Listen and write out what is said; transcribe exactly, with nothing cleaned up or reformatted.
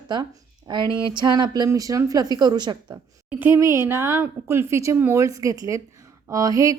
आणि छान आपलं मिश्रण फ्लफी करू शकता. इथे मी आहे ना कुल्फीचे मोल्ड्स घेतलेत. हे.